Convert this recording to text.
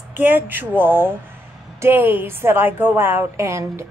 Schedule days that I go out and